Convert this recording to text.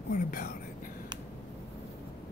What about it?